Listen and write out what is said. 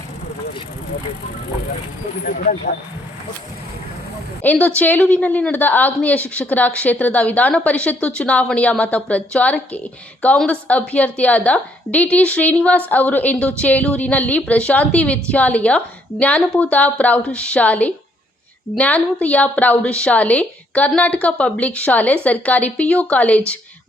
ಇಂದು ಚೇಳೂರಿನಲ್ಲಿ ನಡೆದ ಆಗ್ನೇಯ ಶಿಕ್ಷಕರ ಕ್ಷೇತ್ರದ ವಿಧಾನ ಪರಿಷತ್ತು ಚುನಾವಣೆಯ ಮತ ಪ್ರಚಾರಕ್ಕೆ ಕಾಂಗ್ರೆಸ್ ಅಭ್ಯರ್ಥಿಯಾದ ಡಿಟಿ ಶ್ರೀನಿವಾಸ್ ಅವರು ಇಂದು ಚೇಳೂರಿನಲ್ಲಿ ಪ್ರಶಾಂತಿ ವಿದ್ಯಾಲಯ, ಜ್ಞಾನಬೋಧ ಪ್ರೌಢಶಾಲೆ, ಜ್ಞಾನೋದಯ ಪ್ರೌಢಶಾಲೆ, ಕರ್ನಾಟಕ ಪಬ್ಲಿಕ್ ಶಾಲೆ, ಸರ್ಕಾರಿ ಪಿಯು ಕಾಲೇಜ್.